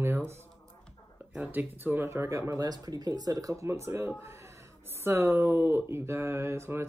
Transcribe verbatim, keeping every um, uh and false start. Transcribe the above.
Nails. I got addicted to them after I got my last pretty pink set a couple months ago. So, you guys, when I